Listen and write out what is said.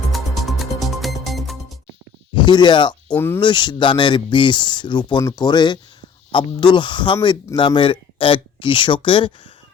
হীরা 19 ধানের বীজ রোপণ করে আব্দুল হামিদ নামের এক কৃষকের।